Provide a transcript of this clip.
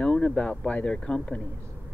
Known about by their companies.